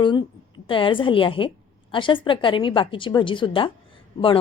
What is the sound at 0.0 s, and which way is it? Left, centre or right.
A woman's voice, centre.